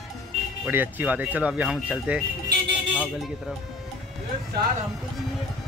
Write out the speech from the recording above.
बड़ी अच्छी बात है। चलो अभी हम चलते खाऊ गली की तरफ।